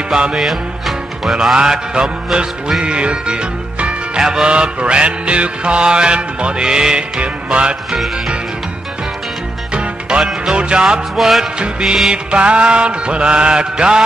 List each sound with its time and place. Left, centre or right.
0.4 s music: centre
1.6 s music: right
9.8 s music: right
11.1 s music: centre
12.1 s music: right